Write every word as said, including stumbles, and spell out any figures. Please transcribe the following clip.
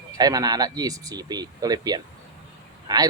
ใช้มานานละ ยี่สิบสี่ ปีก็เลยเปลี่ยน หาย